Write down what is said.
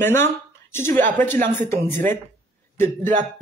Maintenant, si tu veux, après tu lances ton direct de la